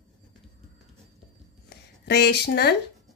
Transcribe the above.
Rational.